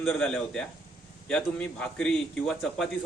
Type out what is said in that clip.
सुंदर झाल्या होत्या. या तुम्ही भाकरी किंवा चपाती.